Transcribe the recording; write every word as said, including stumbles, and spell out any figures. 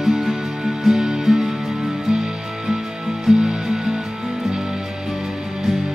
(no speech)